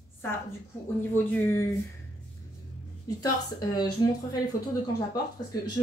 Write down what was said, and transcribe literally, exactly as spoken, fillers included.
Ça, du coup, au niveau du, du torse, euh, je vous montrerai les photos de quand je la porte parce que je